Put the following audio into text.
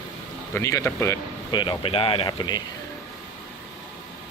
ตัวนี้ก็จะเปิดออกไปได้นะครับ ตัวนี้